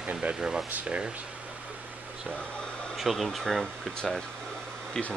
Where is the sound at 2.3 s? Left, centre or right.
Left.